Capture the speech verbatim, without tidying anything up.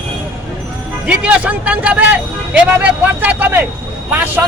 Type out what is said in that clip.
দ্বিতীয় সন্তান যাবে, এভাবে পর্যায়ক্রমে পাঁচ।